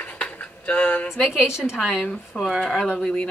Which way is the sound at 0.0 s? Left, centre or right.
Left.